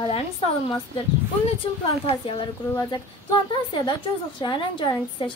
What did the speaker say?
Sahələrin salınmasıdır. Bunun üçün plantasiyalar qurulacaq. Plantasiyada göz oxşayan rəngarəng çiçəklər.